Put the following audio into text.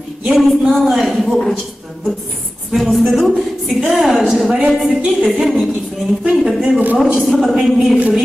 Я не знала его отчества. Вот к своему стыду всегда же говорят Сергей Татьяна Никитина, никто никогда его по отчеству, ну, по крайней мере, в то время.